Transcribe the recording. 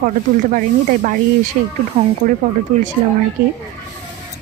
Photo তুলতে পারিনি, তাই বাড়ি এসে একটু ঢং করে ফটো তুলছিলাম আর কি।